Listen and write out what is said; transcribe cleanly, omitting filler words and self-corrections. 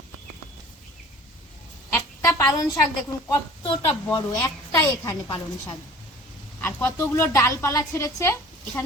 একটা পালং শাক দেখুন কতটা বড়, একটা এখানে পালং শাক, আর কতগুলো ডালপালা ছেড়েছে। এখান।